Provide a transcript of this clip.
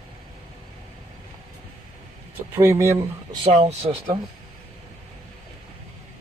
It's a premium sound system.